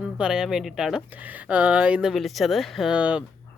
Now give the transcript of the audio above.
പറയാൻ വേണ്ടിയിട്ടാണ് ഇന്ന് വിളിച്ചത്.